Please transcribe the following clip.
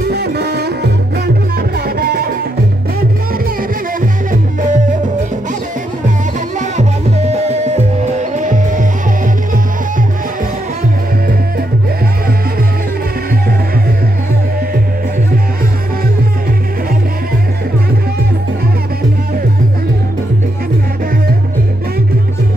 (no speech)